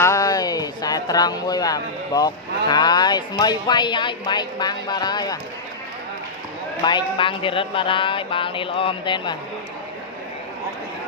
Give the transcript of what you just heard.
ហើយខ្សែត្រង់មួយបាទបកហើយស្មីវាយហើយបែកបាំងបាទហើយបាទបែកបាំងធីរិតបាទហើយបាល់នេះល្អមែនទែនបាទ។